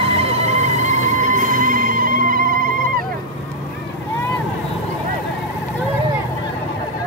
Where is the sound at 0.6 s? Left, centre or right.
Left.